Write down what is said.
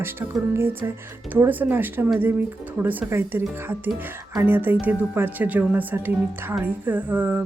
नाश्ता करून घ्यायचा आहे. थोडंसं नाश्त्यामध्ये मी थोडंसं काहीतरी खाते आणि आता इथे दुपारच्या जेवणासाठी मी थाळी.